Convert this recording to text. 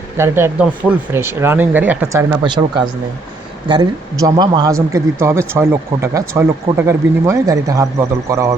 গাড়িটা একদম full fresh running গাড়ি, একটা চারিনা পয়সারও কাজ নেই। গাড়ির জমা মহাজনকে দিতে হবে 6 লক্ষ টাকা। 6 লক্ষ টাকার বিনিময়ে গাড়িটা হাত বদল করা হবে।